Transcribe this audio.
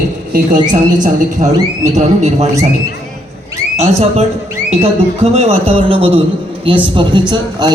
एक चांगले चांगले खेळाडू मित्रांनो निर्माण झाले. आज आपण एका दुःखमय वातावरणामधून या स्पर्धेचं.